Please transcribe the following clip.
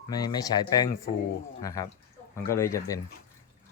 ไม่ใช้แป้งฟูนะครับ มันก็เลยจะเป็น